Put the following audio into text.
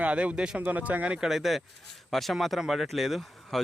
అదే ఉద్దేశంతో వచ్చాం కానీ ఇక్కడైతే వర్షం మాత్రం పడట్లేదు.